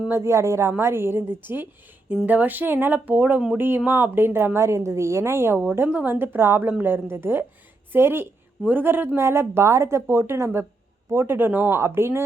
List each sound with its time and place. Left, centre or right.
0.1 s a woman's voice: right
5.9 s speech: centre
6.1 s speech: right